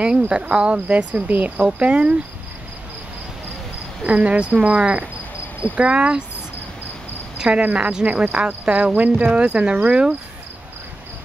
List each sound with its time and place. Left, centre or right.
0.3 s cricket: centre
4.0 s cricket: right
7.3 s speech: right
7.6 s cricket: right